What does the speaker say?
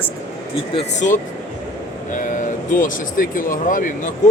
Від 500 до 6 кг на.